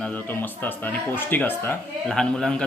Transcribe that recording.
तो मस्त असता आणि पौष्टिक असता लहान मुलांका.